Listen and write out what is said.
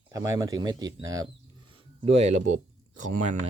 ทำไมมันถึงไม่ติดนะครับ ด้วยระบบของมัน